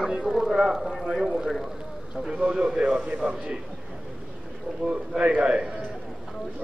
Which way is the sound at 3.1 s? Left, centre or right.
Right.